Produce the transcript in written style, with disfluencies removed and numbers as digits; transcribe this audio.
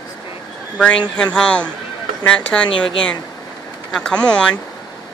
Bring him home. I'm not telling you again. Now come on.